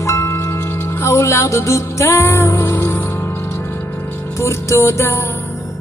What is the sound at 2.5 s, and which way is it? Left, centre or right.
Music, left.